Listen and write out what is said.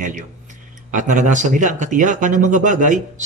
At naranasan nila ang katiyakan ng mga bagay.